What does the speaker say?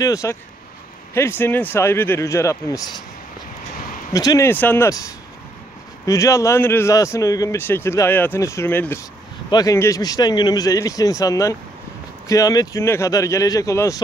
Biliyorsak hepsinin sahibidir Yüce Rabbimiz. Bütün insanlar Yüce Allah'ın rızasına uygun bir şekilde hayatını sürmelidir. Bakın geçmişten günümüze ilk insandan kıyamet gününe kadar gelecek olan son